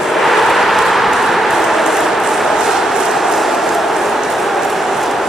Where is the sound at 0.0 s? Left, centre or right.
Centre.